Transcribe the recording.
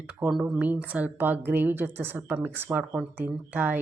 ಇಟ್ಕೊಂಡು ಮೀನು ಸ್ವಲ್ಪ ಗ್ರೇವಿ ಜೊತೆ ಸ್ವಲ್ಪ ಮಿಕ್ಸ್ ಮಾಡ್ಕೊಂಡು ತಿಂತಾ.